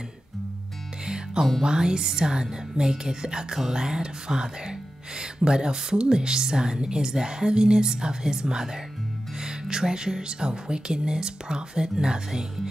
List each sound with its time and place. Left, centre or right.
1.0 s music: right
1.6 s speech: right